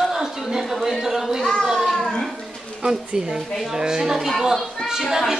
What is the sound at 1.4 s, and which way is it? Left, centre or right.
Speech, centre.